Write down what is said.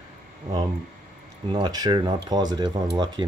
I'm not sure, not positive. I'm lucky